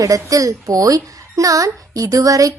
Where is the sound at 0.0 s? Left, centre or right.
Right.